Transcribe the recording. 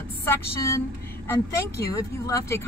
section. And thank you if you left a